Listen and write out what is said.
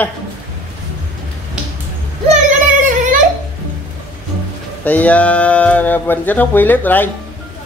Thì mình kết thúc clip tại đây.